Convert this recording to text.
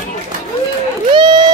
(no speech)